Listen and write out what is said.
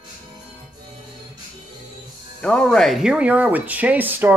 All right, here we are with Chase Star.